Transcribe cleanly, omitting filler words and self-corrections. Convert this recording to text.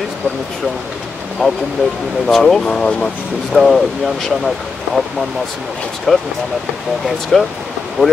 Բռնության հակումներ ունեցող, իսկ դա միանշանակ հակման մասին է խոսքը, նմանատիպ պահվածքը, որի։